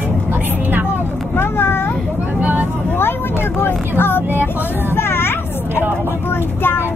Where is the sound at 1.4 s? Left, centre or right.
Left.